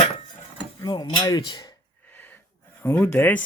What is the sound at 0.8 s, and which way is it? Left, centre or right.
Speech, left.